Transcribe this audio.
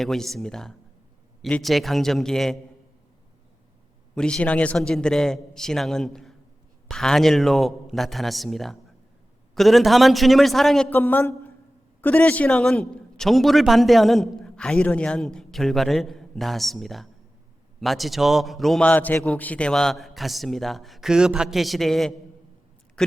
있습니다. 일제 강점기에 우리 신앙의 선진들의 신앙은 반일로 나타났습니다. 그들은 다만 주님을 사랑했건만 그들의 신앙은 정부를 반대하는 아이러니한 결과를 낳았습니다. 마치 저 로마 제국 시대와 같습니다. 그 박해 시대에.